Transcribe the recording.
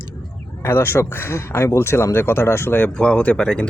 হ্যাঁ দর্শক, আমি বলছিলাম যে কথাটা আসলে ভুয়া হতে পারে, কিন্তু।